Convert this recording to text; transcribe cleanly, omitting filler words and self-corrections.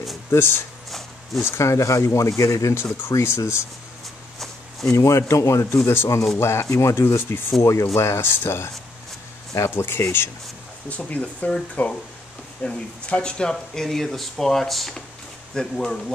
This is kind of how you want to get it into the creases, and you don't want to do this on the last. You want to do this before your last application. This will be the third coat, and we've touched up any of the spots that were